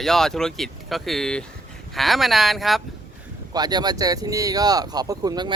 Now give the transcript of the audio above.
ยอดธุรกิจก็คือหามานานครับ กว่าจะมาเจอที่นี่ก็ขอบพระคุณมากๆ